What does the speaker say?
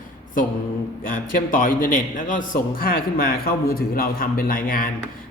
ส่งเชื่อมต่ออินเทอร์เน็ต แล้วก็ส่งค่าขึ้นมาเข้ามือถือเราทำเป็นรายงาน